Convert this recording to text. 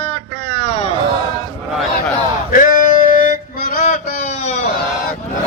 एक मराठा.